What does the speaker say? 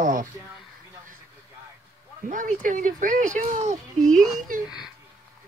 Off. Mommy's turning the fresh off. Yeah.